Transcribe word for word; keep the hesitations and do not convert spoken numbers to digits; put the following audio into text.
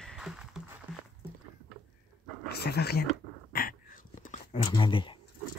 Ça va, rien. Alors, ma belle.